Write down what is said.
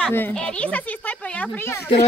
Sí. Eriza sí estoy, pero ya fría.